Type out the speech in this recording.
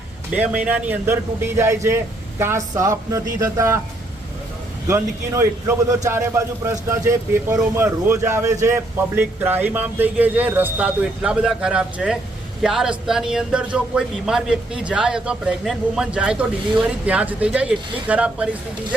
2 મહિનાની અંદર તૂટી જાય છે, કાં સાફ નથી થતા. ગંદકીનો એટલો બધો ચારે બાજુ પ્રશ્ન છે, પેપરોમાં રોજ આવે છે, પબ્લિક ત્રાહિમામ થઈ ગઈ છે. રસ્તા તો એટલા બધા ખરાબ છે કે આ રસ્તાની અંદર જો કોઈ બીમાર વ્યક્તિ જાય અથવા પ્રેગ્નન્ટ વુમન જાય તો ડિલિવરી ત્યાં જ થઈ જાય, એટલી ખરાબ પરિસ્થિતિ છે.